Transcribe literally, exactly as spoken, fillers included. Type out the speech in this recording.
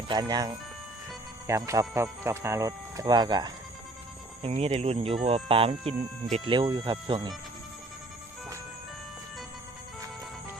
การย่าง ยามกลับครับกลับหารถแต่ว่ากะ ยังมีได้รุ่นอยู่เพราะว่าปลามันกินเบ็ดเร็วอยู่ครับช่วงนี้